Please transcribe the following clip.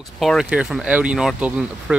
Pádraig here from Audi North Dublin, approved.